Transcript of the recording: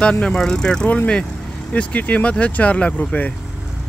97 model, petrol में, इसकी कीमत है 4 लाख रुपए।